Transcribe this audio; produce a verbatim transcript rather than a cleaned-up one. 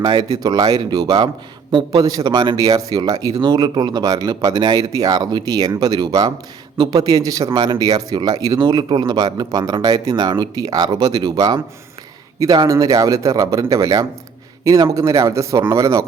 എണ്ണായിരത്തി തൊള്ളായിരം രൂപ. മുപ്പത് ശതമാനം D R C ഉള്ള ഇരുന്നൂറ് ലിറ്റർ കൊള്ളുന്ന ബാരലിന് പതിനായിരത്തി അറുന്നൂറ്റി എൺപത് രൂപ. മുപ്പത്തിയഞ്ച് ശതമാനം D R C ഉള്ള ഇരുന്നൂറ് ലിറ്റർ കൊള്ളുന്ന ബാരലിന് പന്ത്രണ്ടായിരത്തി നാനൂറ്റി അറുപത് രൂപ. ഇതാണ് ഇന്ന് രാവിലത്തെ റബ്ബറിന്റെ വില. ഇനി നമുക്കിന്ന് രാവിലത്തെ സ്വർണ്ണവില നോക്കാം.